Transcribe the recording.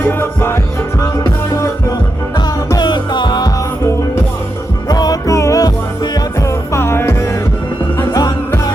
ไป ตามือตา เพราะกลัวเสียเธอไป ทันใด